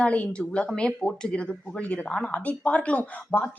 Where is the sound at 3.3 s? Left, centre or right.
Left.